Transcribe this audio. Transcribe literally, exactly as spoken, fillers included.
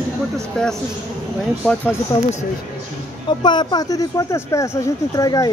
De quantas peças a gente pode fazer para vocês. Opa, a partir de quantas peças a gente entrega aí?